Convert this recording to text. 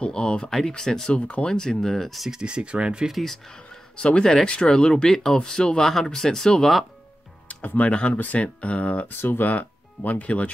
Of 80% silver coins in the 66 Rand 50s. So with that extra little bit of silver, 100% silver, I've made 100% silver 1 kilo.